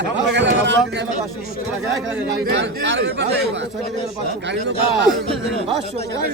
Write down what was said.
550 টাকা।